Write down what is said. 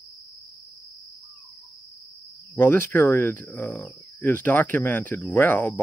Well, this period is documented well